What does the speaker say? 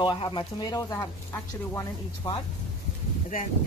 So I have my tomatoes. I have actually one in each pot. And then